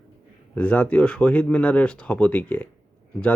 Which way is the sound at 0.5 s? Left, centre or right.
Centre.